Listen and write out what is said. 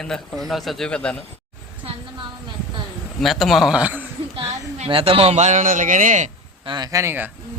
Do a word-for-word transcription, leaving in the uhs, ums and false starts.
ఉండు, ఒకసారి చూపిద్దాను. చందమామ మెత్తాలు. మెత్తమామ. కాదు. మెత్తమామ బాగానే ఉండాలి కానీ ఆ, కానీ ఇంకా.